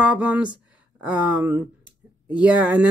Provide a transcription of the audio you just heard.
Problems. Yeah, and then